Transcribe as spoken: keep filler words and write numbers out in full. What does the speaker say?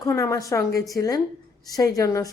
আমার সঙ্গে ছিলেন, সেই জন্য।